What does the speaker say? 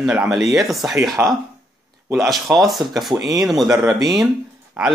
العمليات الصحيحة والأشخاص الكفؤين المدربين.